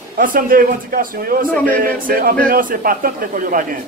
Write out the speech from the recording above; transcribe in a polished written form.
Ansanm de revandikasyon yo, se ke se anpil nan yo se patant lekòl yo pa genyen.